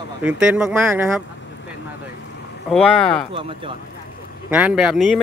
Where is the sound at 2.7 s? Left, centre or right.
Centre.